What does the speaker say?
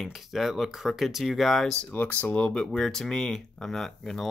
Does that look crooked to you guys? It looks a little bit weird to me. I'm not gonna